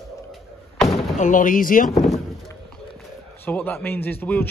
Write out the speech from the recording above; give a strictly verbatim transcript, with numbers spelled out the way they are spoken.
a lot easier. So what that means is the wheelchair